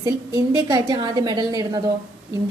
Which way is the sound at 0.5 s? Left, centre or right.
Centre.